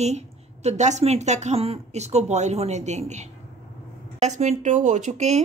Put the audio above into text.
तो 10 मिनट तक हम इसको बॉईल होने देंगे। 10 मिनट तो हो चुके हैं।